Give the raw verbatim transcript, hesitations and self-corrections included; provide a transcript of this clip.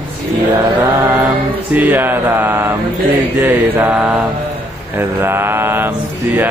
Siya Ram Siya Ram Ki Jai Ram Ram Siya.